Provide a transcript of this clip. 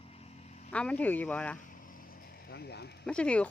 เอามันถืกอยู่บ่ล่ะ กำลังยาม มันสิถืก